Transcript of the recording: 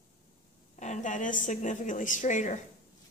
And that is significantly straighter.